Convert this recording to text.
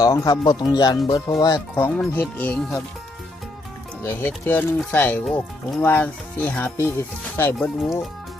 องครับบ่ต้องยานเบิดเพราะว่าของมันเฮ็ดเองครับ ก็เฮ็ดเทื่อนึงใส่โอ้ผมว่า4-5 ปีก็ใส่เบิดวู